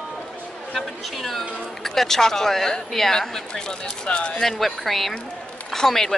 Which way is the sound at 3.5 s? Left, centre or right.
Left.